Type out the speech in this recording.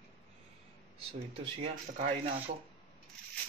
So ito siya, kakain na ako.